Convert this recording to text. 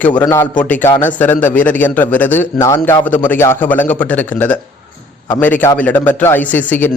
ஒருநாள் போட்டிக்கான சிறந்த வீரர் என்ற விருது 4வது முறையாக வழங்கப்பட்டிருக்கின்றது. அமெரிக்காவில் இடம்பெற்ற ICCயின்